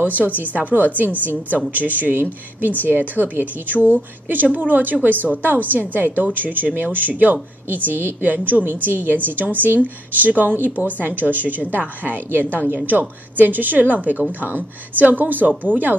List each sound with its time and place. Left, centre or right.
0.0 s a woman's voice: right
3.7 s speech: left
4.5 s a woman's voice: right